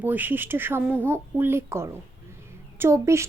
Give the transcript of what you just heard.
বৈশিষ্ট্যসমূহ উল্লেখ করো। 24।